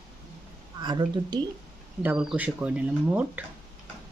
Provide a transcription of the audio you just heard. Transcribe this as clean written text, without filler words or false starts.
আরও দুটি double crochet করে নিলাম, মোট।